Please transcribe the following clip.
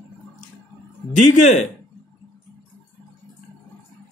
Диге.